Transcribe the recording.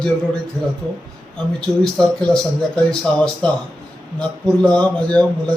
Gel road येथे राहतो. आम्ही 24 तारखेला संध्याकाळी 6 वाजता नागपूरला माझ्या मुलाच्या.